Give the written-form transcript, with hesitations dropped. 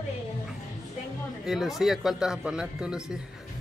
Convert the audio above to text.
Y Lucía, ¿cuál te vas a poner tú, Lucía?